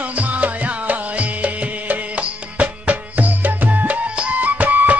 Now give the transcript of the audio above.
माया।